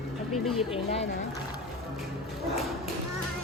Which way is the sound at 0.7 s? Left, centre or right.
Left.